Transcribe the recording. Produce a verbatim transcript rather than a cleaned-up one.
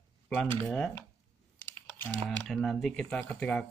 Pelan enggak. Nah, dan nanti kita ketika